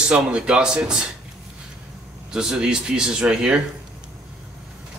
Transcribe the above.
Some of the gussets. Those are these pieces right here.